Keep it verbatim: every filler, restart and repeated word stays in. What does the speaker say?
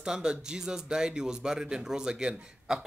That Jesus died, he was buried, and rose again.